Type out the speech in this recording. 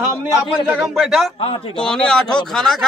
हमनी अपन जगह में बैठा, तोहनी आठो खाना खा।